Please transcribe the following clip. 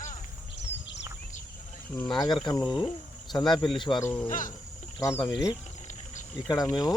నాగర్ కర్నూలు చందాపల్లి శివారు ప్రాంతం ఇది. ఇక్కడ మేము.